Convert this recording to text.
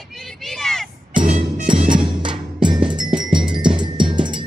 Pilipinas!